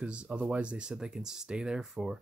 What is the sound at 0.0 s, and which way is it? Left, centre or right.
Speech, centre.